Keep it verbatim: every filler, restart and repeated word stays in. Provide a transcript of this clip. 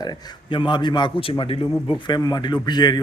မြန်မာပြည်မှာအခုချိန်မှာဒီလိုမျိုး book fair မှာဒီလို B L တွေ။